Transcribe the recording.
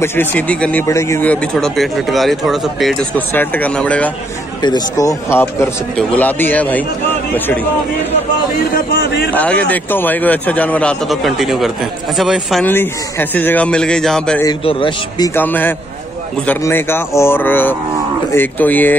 बछड़ी सीधी करनी पड़ेगी क्योंकि अभी थोड़ा पेट लटका रही है, थोड़ा सा पेट इसको सेट करना पड़ेगा, फिर इसको आप कर सकते हो। गुलाबी है भाई बछड़ी। आगे देखता हूँ भाई कोई अच्छा जानवर आता तो कंटिन्यू करते हैं। अच्छा भाई फाइनली ऐसी जगह मिल गई जहाँ पर एक तो रश भी कम है गुजरने का, और एक तो ये।